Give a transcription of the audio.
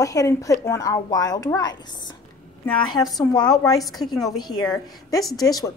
Go ahead and put on our wild rice. Now I have some wild rice cooking over here. This dish would